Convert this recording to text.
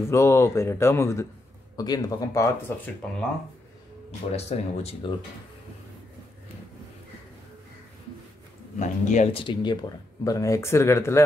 இவ்வளோ பெரிய டேர்ம் இருக்குது. ஓகே, இந்த பக்கம் பார்த்து சப்ஸ்டியூட் பண்ணலாம். இப்போ டஸ்டர் இங்கே போச்சு, இது நான் இங்கேயே அழிச்சிட்டு இங்கேயே போகிறேன். பாருங்கள், எக்ஸ் இருக்க இடத்துல.